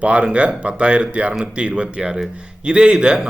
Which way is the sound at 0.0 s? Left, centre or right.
Right.